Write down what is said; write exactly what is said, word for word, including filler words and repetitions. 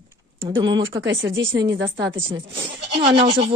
Думаю, может, какая сердечная недостаточность. Ну, она уже в